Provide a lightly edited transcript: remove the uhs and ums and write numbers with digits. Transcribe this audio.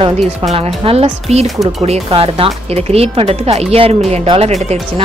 வந்து யூஸ் பண்ணலாங்க. நல்ல ஸ்பீடு கொடுக்கக்கூடிய கார் தான். இதை கிரியேட் பண்ணுறதுக்கு $5000 மில்லியன் எடுத்துக்கிடுச்சுன்னா.